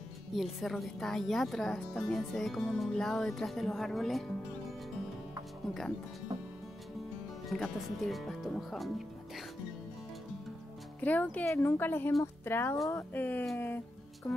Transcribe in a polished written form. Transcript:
Y el cerro que está allá atrás también se ve como nublado detrás de los árboles. Me encanta. Me encanta sentir el pasto mojado en mis patas. Creo que nunca les he mostrado cómo